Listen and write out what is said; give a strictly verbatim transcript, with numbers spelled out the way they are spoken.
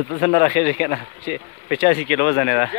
ته نه راخېږې که نه چې پچاسي کیلو وزن یې ده.